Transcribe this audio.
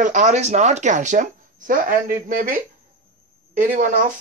R is not calcium, so and it may be any one of